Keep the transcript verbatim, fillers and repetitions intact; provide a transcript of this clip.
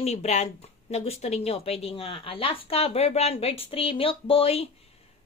Any brand na gusto ninyo. Pwede nga Alaska, Bear Brand, Birch Tree, Milk Boy.